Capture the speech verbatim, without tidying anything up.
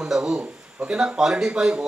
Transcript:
ఉండవు. ఓకేనా? పాలిటీపై.